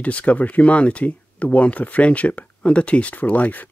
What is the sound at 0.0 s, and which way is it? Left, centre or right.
Speech, left.